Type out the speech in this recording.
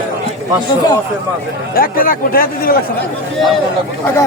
500। একটা রাখবো, দিতে লাগছে না।